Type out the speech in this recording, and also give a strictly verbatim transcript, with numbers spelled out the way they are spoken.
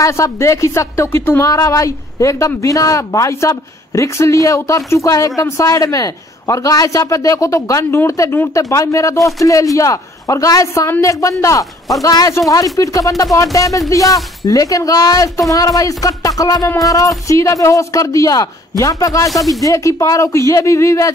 सब देख ही सकते हो कि तुम्हारा भाई एकदम बिना भाई साहब रिक्स लिए उतर चुका है एकदम साइड में। और गाइस यहाँ पे देखो तो गन ढूंढते ढूंढते भाई मेरा दोस्त ले लिया। और गाइस सामने एक बंदा, और गाइस उघारी पीठ का बंदा बहुत डैमेज दिया, लेकिन गाइस तुम्हारा भाई इसका टकला में मारा और सीधा बेहोश कर दिया। यहाँ पे गाइस अभी देख ही पा रहा हो कि ये भी भी।